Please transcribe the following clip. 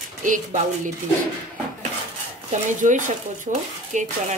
એક બાઉલ લીધી છે. તમે જોઈ શકો છો કે ચણા.